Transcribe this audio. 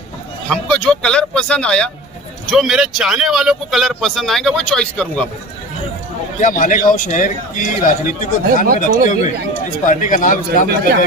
हमको जो कलर पसंद आया, जो मेरे चाहने वालों को कलर पसंद आएगा, वो चॉइस करूंगा मैं। क्या मालेगांव शहर की राजनीति को ध्यान में रखते हुए इस पार्टी का नाम इस्लाम रखा गया?